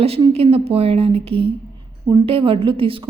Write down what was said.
కలశం కింద పోయడానికి ఉంటే వడ్లు తీసుకో.